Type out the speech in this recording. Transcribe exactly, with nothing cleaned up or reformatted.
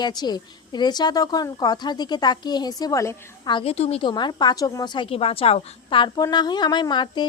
গেছে। রেচা তখন কথার দিকে তাকিয়ে হেসে বলে, আগে তুমি তোমার পাচক মশাইকে বাঁচাও, তারপর না হয় আমায় মারতে।